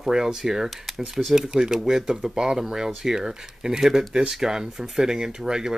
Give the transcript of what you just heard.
Rails here, and specifically the width of the bottom rails here, inhibit this gun from fitting into regular